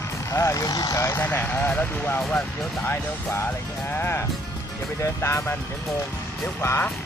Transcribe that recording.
เออยืนเฉยๆนั่นแหละเออแล้วดูเอาว่าเลี้ยวซ้ายเลี้ยวขวาอะไรเงี้ยอย่าไปเดินตามมันเดี๋ยวงงเลี้ยวขวา